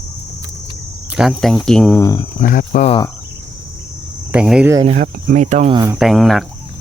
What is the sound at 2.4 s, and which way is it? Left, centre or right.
Speech, left.